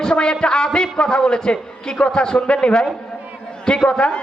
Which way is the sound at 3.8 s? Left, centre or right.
Left.